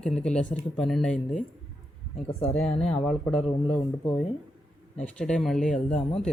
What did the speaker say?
కిందకి వెళ్ళేసరికి 12 అయింది. ఇంకా సరే అని వాళ్ళు కూడా రూమ్లో ఉండిపోయి నెక్స్ట్ డే మళ్ళీ వెళ్దాము.